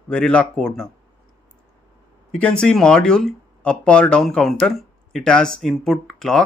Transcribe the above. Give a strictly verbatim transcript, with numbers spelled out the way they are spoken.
Verilog code now. You can see module up or down counter. It has input clock.